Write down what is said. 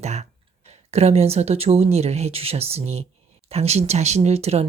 그러면서도 좋은 일을 해주셨으니 당신 자신을 드러내.